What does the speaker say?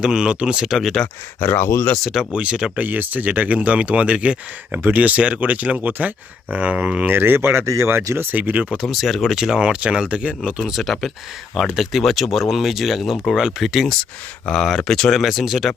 একদম নতুন সেট, যেটা রাহুল দাস সেট, ওই সেট আপটাই এসছে, যেটা কিন্তু আমি তোমাদেরকে ভিডিও শেয়ার করেছিলাম কোথায়, রে পাড়াতে যে বাজছিল সেই ভিডিওর প্রথম শেয়ার করেছিলাম আমার চ্যানেল থেকে নতুন সেট আপের। আর দেখতেই পাচ্ছ বর্মন মিউজিক একদম টোটাল ফিটিংস, আর পেছনে মেশিন সেট।